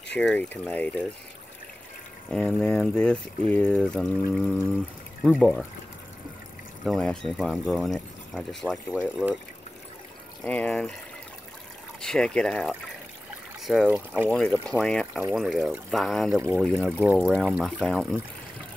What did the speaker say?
Cherry tomatoes. And then this is rhubarb. Don't ask me why I'm growing it. I just like the way it looked. And check it out. So I wanted a plant. I wanted a vine that will, you know, grow around my fountain.